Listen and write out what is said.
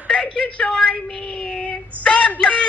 Thank you, Join Me. Sam.